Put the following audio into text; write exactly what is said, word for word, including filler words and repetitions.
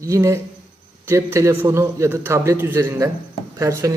Yine cep telefonu ya da tablet üzerinden personel.